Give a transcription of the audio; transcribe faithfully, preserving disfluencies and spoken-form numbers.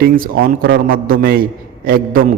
Settings on করার মাধ্যমেই একদম।